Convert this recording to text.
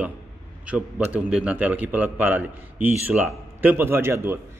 Deixa eu bater um dedo na tela aqui para ela parar ali. Isso lá, tampa do radiador.